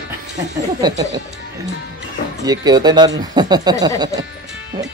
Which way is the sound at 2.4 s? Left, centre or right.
Centre.